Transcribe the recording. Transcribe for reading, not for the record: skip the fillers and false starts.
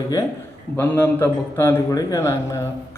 ಬಂದಂಥ ಭಕ್ತಾದಿಗಳಿಗೆ ನಾನು.